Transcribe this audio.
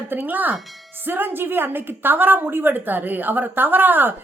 தெரியுங்களா? சிரஞ்சீவி அன்னைக்கு தவறா முடிவெடுத்தாரு, அவரை தவறா.